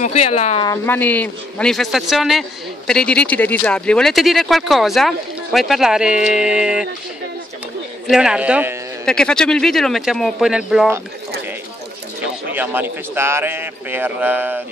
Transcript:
Siamo qui alla manifestazione per i diritti dei disabili. Volete dire qualcosa? Vuoi parlare, Leonardo? Perché facciamo il video e lo mettiamo poi nel blog. Ok, siamo qui a manifestare per